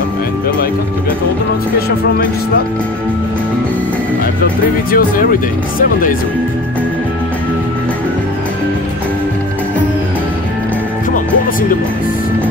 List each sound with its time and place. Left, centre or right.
4.9 s speech: left